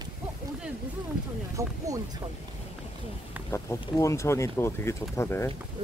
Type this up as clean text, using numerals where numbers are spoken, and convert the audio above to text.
어제 무슨 온천이야? 덕구 온천. 그러니까 덕구 온천이 또 되게 좋다대.